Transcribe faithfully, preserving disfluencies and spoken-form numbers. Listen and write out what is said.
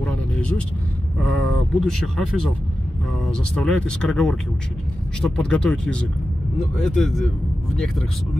Корана наизусть, а будущих хафизов а, заставляют и скороговорки учить, чтобы подготовить язык. Ну, это в некоторых, в